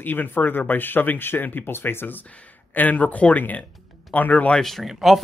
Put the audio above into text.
Even further by shoving shit in people's faces and then recording it on their live stream. All